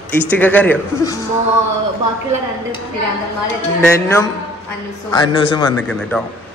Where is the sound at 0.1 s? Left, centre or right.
Centre.